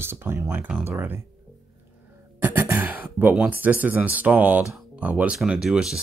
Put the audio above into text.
Just the plain Whitecons already. But once this is installed, what it's going to do is just